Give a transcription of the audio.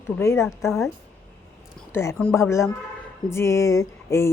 তুলেই রাখতে হয়। তো এখন ভাবলাম যে এই।